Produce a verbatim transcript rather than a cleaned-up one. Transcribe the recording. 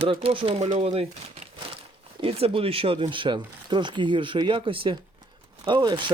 Дракоша намальований. І це буде ще один шен. Трошки гіршої якості, але шен.